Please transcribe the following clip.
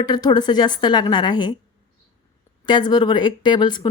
Butter थोडंसं जास्त लागणार आहे. त्याचबरोबर 1 टेबलस्पून.